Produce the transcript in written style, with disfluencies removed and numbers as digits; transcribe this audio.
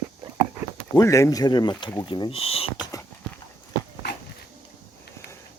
뭘 냄새를 맡아보기는, 이 새끼가.